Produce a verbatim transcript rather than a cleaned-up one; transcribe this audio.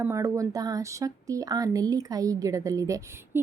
ಮಾಡುವಂತಹ ಶಕ್ತಿ ಆ ನೆಲ್ಲಿಕಾಯಿ ಗಿಡದಲ್ಲಿದೆ. ಈ.